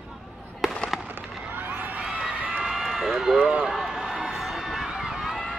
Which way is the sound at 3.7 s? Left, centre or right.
Centre.